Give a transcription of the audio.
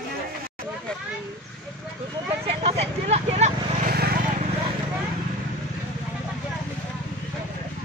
Delok, delok.